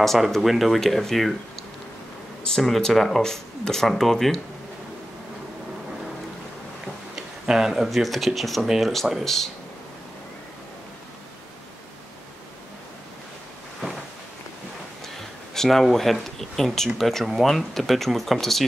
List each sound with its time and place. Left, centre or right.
0.0 s speech: centre
2.4 s speech: centre
7.4 s speech: centre
15.5 s speech: centre